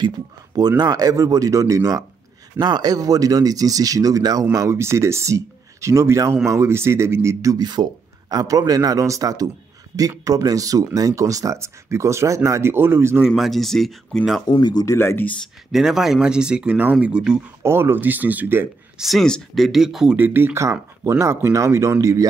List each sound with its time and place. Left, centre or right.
0.6 s speech: right
2.6 s speech: right
4.7 s speech: right
7.5 s speech: right
13.4 s speech: centre
14.5 s speech: left
15.0 s speech: left
15.7 s speech: centre
17.6 s speech: right
18.9 s speech: centre
20.2 s speech: right